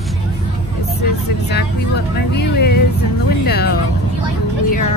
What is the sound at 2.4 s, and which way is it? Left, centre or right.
Speech, left.